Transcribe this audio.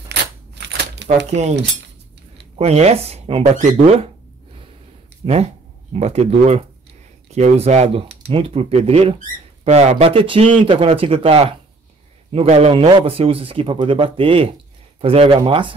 Para quem conhece, é um batedor, né? Um batedor que é usado muito por pedreiro para bater tinta. Quando a tinta tá no galão nova, você usa isso aqui para poder bater, fazer argamassa.